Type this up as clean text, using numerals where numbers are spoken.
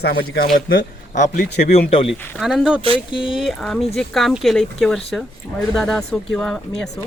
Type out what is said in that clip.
सामाजिक कामातनं आपली छबी उमटवली. आनंद होतोय की आम्ही जे काम केलं इतके वर्ष, मयूरदादा असो किंवा मी असो.